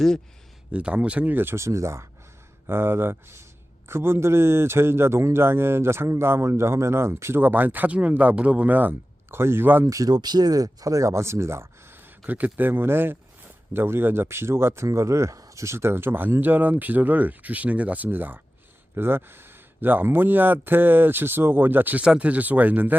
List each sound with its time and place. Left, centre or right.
0.7 s a man's voice: centre
9.8 s speech: right
10.2 s a man's voice: right
22.0 s speech: centre